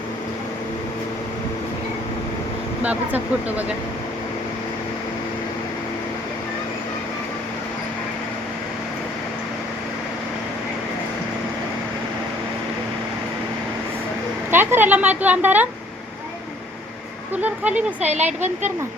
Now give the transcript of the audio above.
बाबूचा photo बघा. काय करायला माय तू अंधारात? कूलर खाली बसाय, लाईट बंद कर ना.